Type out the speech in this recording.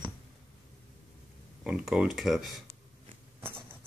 Und Gold Caps.